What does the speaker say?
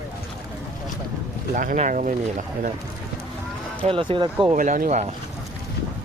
ร้านข้างหน้าก็ไม่มีหรอไอ้นั่น เฮ้ยเราซื้อตะโก้ไปแล้วนี่หว่า